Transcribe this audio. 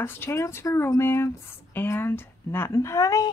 Last Chance for Romance and Nut and Honey.